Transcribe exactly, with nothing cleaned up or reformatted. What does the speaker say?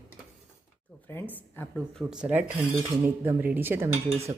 તો ફ્રેન્ડ્સ, આપણું fruit salad ઠંડુ થઈને એકદમ રેડી છે, તમે જોઈ શકો.